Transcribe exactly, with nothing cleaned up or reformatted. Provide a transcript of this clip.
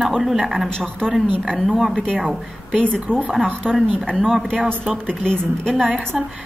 أقول له لا، أنا مش هختار ان يبقى النوع بتاعه basic roof، أنا هختار ان يبقى النوع بتاعه sloped glazing. إيه اللي هيحصل؟